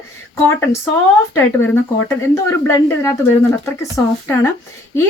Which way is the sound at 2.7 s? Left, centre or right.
Centre.